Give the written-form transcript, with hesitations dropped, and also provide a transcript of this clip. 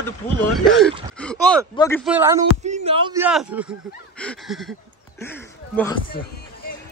Pulou, viado. Ô, o bagulho foi lá no final, viado. Nossa.